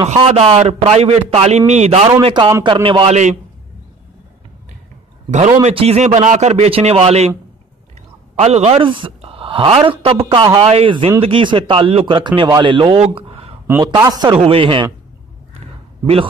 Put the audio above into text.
तनख्वाहदार, private तालीमी इदारों में काम करने वाले, घरों में चीज़ें बनाकर बेचने वाले, अलगर्ज हर तबका ज़िंदगी से ताल्लुक़ रखने वाले लोग मुतासर हुए हैं।